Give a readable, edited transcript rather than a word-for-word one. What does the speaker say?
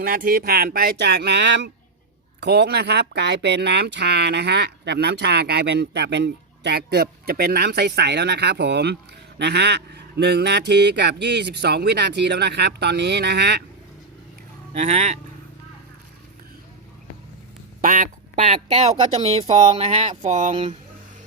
นาทีผ่านไปจากน้ำ โค้กนะครับ กลายเป็นน้ำชานะฮะจากน้ำชากลายเป็นจะเกือบจะเป็นน้ำใสๆแล้วนะครับผมนะฮะ1 นาทีกับ 22 วินาทีแล้วนะครับ ตอนนี้นะฮะ นะฮะ ปากแก้วก็จะมีฟองนะฮะฟอง